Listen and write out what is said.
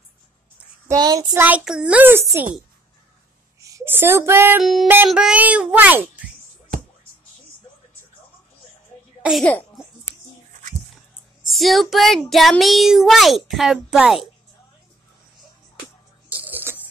Dance like Lucy. Super Memory Wipe. Super Dummy Wipe her butt.